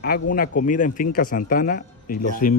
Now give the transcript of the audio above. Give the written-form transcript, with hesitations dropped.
Hago una comida en Finca Santana y los